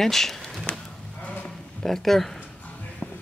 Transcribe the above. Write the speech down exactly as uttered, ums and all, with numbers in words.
Inch back there.